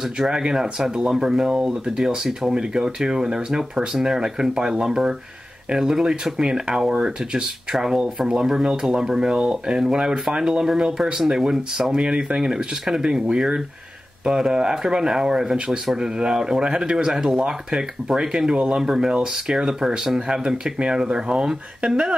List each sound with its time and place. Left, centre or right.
0.3 s speech: centre
18.8 s speech: centre